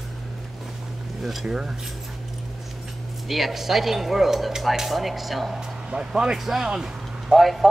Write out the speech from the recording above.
This here. The exciting world of biphonic sound. Biphonic sound!